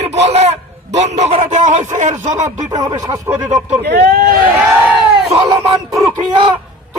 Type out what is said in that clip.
বলে বন্ধ করে দেওয়া হয়েছে, এর জবাব দিতে হবে স্বাস্থ্য অধিদপ্তরকে। চলমান প্রক্রিয়া।